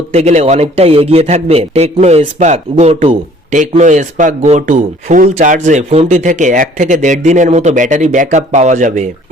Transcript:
করতে গেলে অনেকটাই এগিয়ে থাকবে Tecno Spark Go 2। Tecno Spark Go 2 ফুল চার্জে ফোনটি থেকে 1 থেকে 1.5 দিনের মতো ব্যাটারি ব্যাকআপ পাওয়া যাবে।